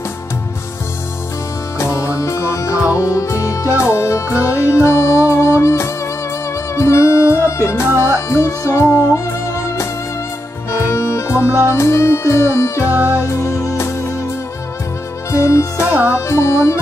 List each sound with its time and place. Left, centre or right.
1.8 s music: left
10.7 s music: left
12.9 s music: right
13.4 s music: left
15.3 s music: left